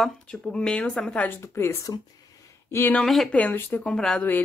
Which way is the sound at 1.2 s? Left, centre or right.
Left.